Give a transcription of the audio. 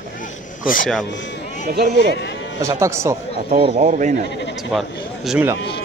كلشي على الله. مازال مراد. اش عطاك السوق؟ عطاو 44000. تبارك. جملة.